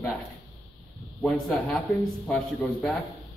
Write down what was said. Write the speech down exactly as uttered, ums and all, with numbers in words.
Back. Once that happens, posture goes back.